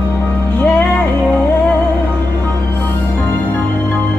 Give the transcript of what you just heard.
Yeah.